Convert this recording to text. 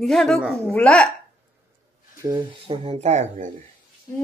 你看都鼓了。这上山带回来的。